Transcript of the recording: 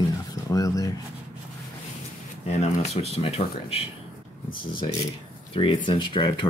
Off the oil there. And I'm going to switch to my torque wrench. This is a 3/8 inch drive torque.